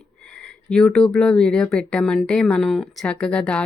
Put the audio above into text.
యూట్యూబ్లో వీడియో పెట్టామంటే మనం చక్కగా.